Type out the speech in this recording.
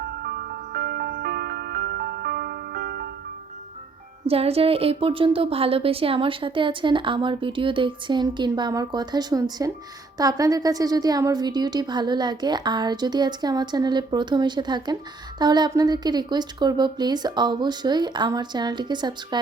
যারা যারা এই পর্যন্ত ভালোবেসে আমার সাথে আছেন, আমার ভিডিও দেখছেন কিংবা আমার কথা শুনছেন, তো আপনাদের কাছে যদি আমার ভিডিওটি ভালো লাগে আর যদি আজকে আমার চ্যানেলে প্রথম এসে থাকেন, তাহলে আপনাদেরকে রিকোয়েস্ট করব প্লিজ অবশ্যই আমার চ্যানেলটিকে সাবস্ক্রাইব।